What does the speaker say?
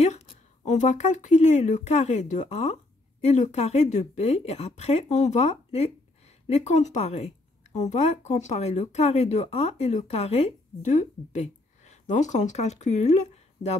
On va calculer le carré de A et le carré de B et après on va les comparer. On va comparer le carré de A et le carré de B. Donc on calcule.